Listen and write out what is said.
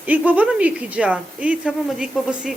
İlk babanı mı yıkayacaksın? İyi tamam hadi ilk babası.